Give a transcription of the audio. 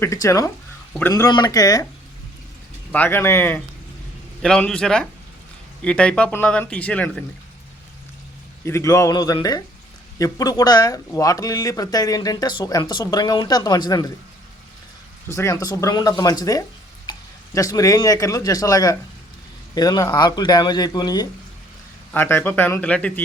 పెట్టించాను. ఇప్పుడు ఇందులో మనకి బాగానే ఇలా ఉంది చూసారా, ఈ టైప్ ఆఫ్ ఉన్నదాన్ని తీసేయాలండి దీన్ని. ఇది గ్లో అవనవుదండి. ఎప్పుడు కూడా వాటర్ లిల్లీ ప్రత్యేకత ఏంటంటే ఎంత శుభ్రంగా ఉంటే అంత మంచిదండి. ఇది చూసారా, ఎంత శుభ్రంగా ఉంటే అంత మంచిది. జస్ట్ మీరు ఏం చేయక్కర్లేదు, జస్ట్ అలాగా ఏదైనా ఆకులు డ్యామేజ్ అయిపోయినాయి ఆ type of pan ఉంటే ఇలాంటివి.